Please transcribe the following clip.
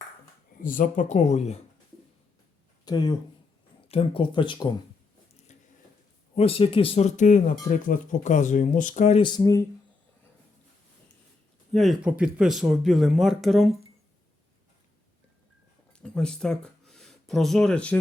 Запаковує тим ковпачком. Ось які сорти, наприклад, показую мускаріс мій. Я їх попідписував білим маркером. Ось так. Прозоре.